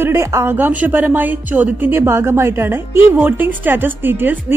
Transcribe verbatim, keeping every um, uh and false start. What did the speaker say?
ആകാംക്ഷപരമായ ചോദ്യത്തിന്റെ ഭാഗമായിട്ടാണ് ഈ voting status details.